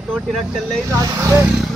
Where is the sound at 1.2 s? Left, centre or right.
Right.